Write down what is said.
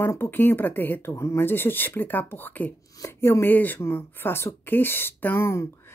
Um pouquinho para ter retorno, mas deixa eu te explicar por quê. Eu mesma faço questão.